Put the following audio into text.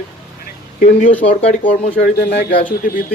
কেন্দ্রীয় সরকারি কর্মচারীদের ন্যায় গ্র্যাচুইটি বৃদ্ধি।